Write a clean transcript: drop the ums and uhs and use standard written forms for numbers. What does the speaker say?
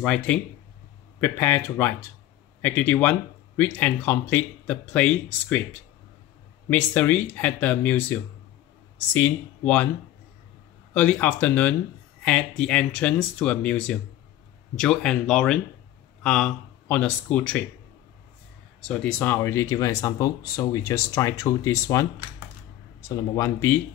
Writing. Prepare to write. Activity 1. Read and complete the play script. Mystery at the Museum. Scene 1. Early afternoon at the entrance to a museum. Joe and Lauren are on a school trip. So this one I already given an example, so we just try through this one. So number 1B.